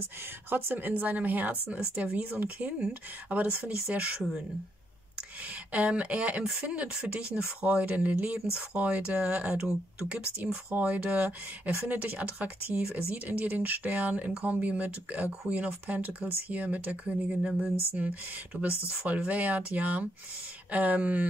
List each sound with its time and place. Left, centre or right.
0.5 s speech: right
5.7 s speech: centre